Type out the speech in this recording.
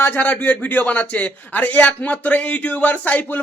ঝাড়া duet video বানাচ্ছে। আর একমাত্র ইউটিউবার সাইফুল।